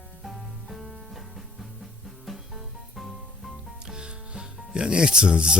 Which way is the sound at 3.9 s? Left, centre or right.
Right.